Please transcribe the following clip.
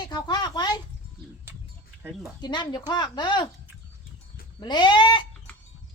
เข้าคอกไว้ เห็นบ่ กินน้ำอยู่คอกเด้อ มะลิ